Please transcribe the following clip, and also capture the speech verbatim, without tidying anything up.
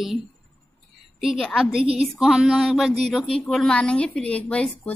ठीक है। अब देखिए इसको हम लोग एक बार जीरो के इक्वल मानेंगे, फिर एक बार इसको।